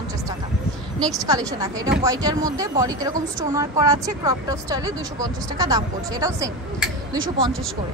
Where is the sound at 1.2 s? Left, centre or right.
Centre.